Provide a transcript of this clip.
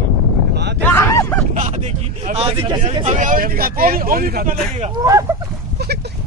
हाँ देखी, अभी दिखाते हैं, अभी पता लगेगा।